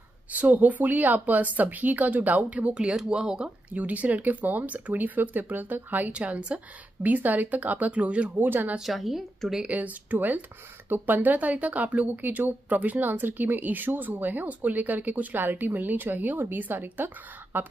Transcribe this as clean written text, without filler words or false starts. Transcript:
So hopefully आप सभी का जो डाउट है वो क्लियर हुआ होगा। यूजीसी नेट के फॉर्म्स 25 अप्रैल तक हाई चांस है, 20 तारीख तक आपका क्लोजर हो जाना चाहिए। Today is 12th, तो 15 तारीख तक आप लोगों की जो प्रोविजनल आंसर की में इश्यूज हुए हैं उसको लेकर के कुछ क्लैरिटी मिलनी चाहिए और 20 तारीख तक आपके।